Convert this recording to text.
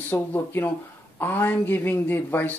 So look, you know, I'm giving the advice.